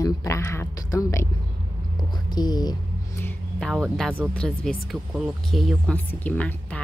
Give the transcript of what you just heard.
Para rato também, porque das outras vezes que eu coloquei, eu consegui matar.